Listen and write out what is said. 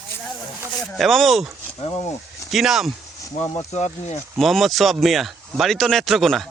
এ মামু, হ্যাঁ মামু। কি নাম? মোহাম্মদ সোহাব মিয়া। মোহাম্মদ সোয়াব মিয়া, বাড়ি তো নেত্রকোনা।